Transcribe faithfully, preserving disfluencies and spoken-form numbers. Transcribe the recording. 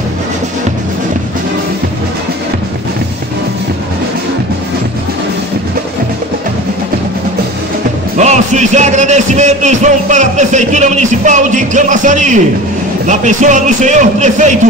Nossos agradecimentos vão para a Prefeitura Municipal de Camaçari, na pessoa do senhor prefeito.